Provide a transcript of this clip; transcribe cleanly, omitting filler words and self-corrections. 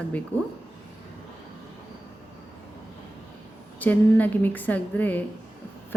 ಆಗಬೇಕು. ಚೆನ್ನಾಗಿ ಮಿಕ್ಸ್ ಆಗಿದ್ರೆ.